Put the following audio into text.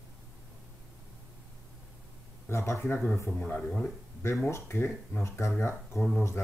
La página con el formulario, ¿vale? Vemos que nos carga con los